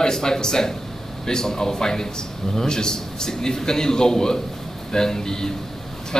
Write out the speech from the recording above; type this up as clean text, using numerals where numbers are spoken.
Is 5% based on our findings, which is significantly lower than the